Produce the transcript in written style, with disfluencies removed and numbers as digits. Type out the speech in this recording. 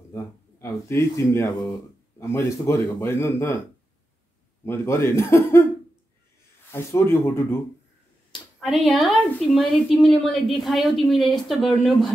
अन्त अब त्यही तिमीले अब मैले यस्तो गरेको भएन नि त, मैले गरेँ होइन। I showed you how to do. अरे यार, तिमीले मलाई देखायो, तिमीले यस्तो गर्नु।